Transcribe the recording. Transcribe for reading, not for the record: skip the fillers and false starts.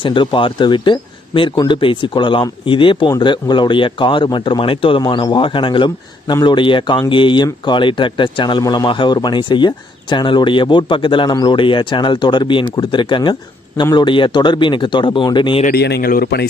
சென்று பார்த்துவிட்டு மேற்கொண்டு பேசிக்கொள்ளலாம். இதே போன்று உங்களுடைய கார் மற்றும் அனைத்து விதமான வாகனங்களும் நம்மளுடைய காங்கேயம் காலை டிராக்டர்ஸ் சேனல் மூலமாக விற்பனை செய்ய சேனலுடைய போர்ட் பக்கத்தில் நம்மளுடைய சேனல் தொடர்பு எண் கொடுத்துருக்காங்க. நம்மளுடைய தொடர்பு எண்ணுக்கு தொடர்பு கொண்டு நேரடியாக நீங்கள் விற்பனை.